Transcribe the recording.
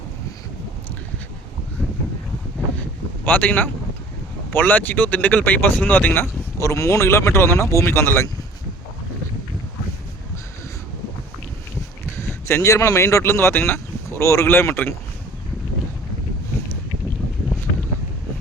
பார்த்தீங்கன்னா பொள்ளாச்சி டு திண்டுக்கல் பைபாஸ்லேருந்து பார்த்தீங்கன்னா ஒரு 3 கிலோமீட்டர் வந்தோம்னா பூமிக்கு வந்துடலாங்க. செஞ்சேரிமலை மெயின் ரோட்லேருந்து பார்த்தீங்கன்னா ஒரு 1 கிலோமீட்டருங்க.